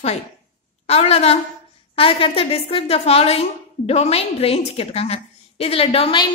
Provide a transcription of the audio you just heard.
5. அவ்வளோதான். அதுக்கடுத்து describe the following domain range கேட்டிருக்காங்க. இதில் டொமைன்.